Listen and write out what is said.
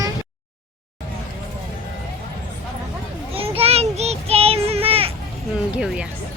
घेऊया.